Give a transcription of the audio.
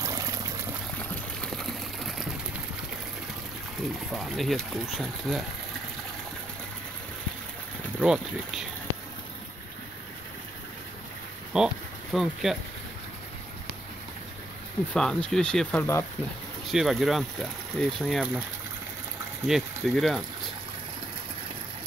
Fy fan, det är helt godkänt det där. Bra tryck. Ja, funkar. Fy fan, nu ska vi se ifall vattnet. Se vad grönt det är. Det är sån jävla jättegrönt.